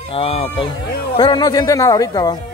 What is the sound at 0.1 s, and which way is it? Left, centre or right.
Speech, left.